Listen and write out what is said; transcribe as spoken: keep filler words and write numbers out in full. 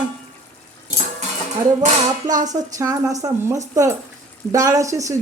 अरे वा, आपला असा छान असा मस्त डाळ अशी.